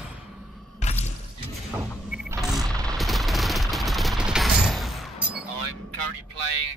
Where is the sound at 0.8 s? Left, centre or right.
Left.